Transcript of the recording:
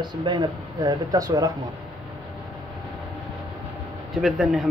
بس مبينة بالتصوير أحمر. جبت ذني هم.